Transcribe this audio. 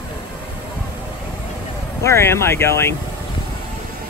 Where am I going?